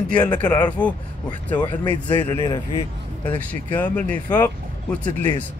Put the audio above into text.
ديالنا كنعرفوه وحتى واحد ما يتزايد علينا فيه. هذاك الشيء كامل نفاق وتدليس.